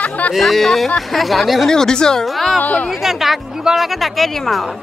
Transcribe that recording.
এই জানি শুনি সুধিছো আৰু। সুধিছে, যাক দিব লাগে তাকে দিম আৰু।